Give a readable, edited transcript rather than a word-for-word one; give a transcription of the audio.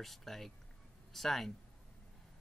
Like sine.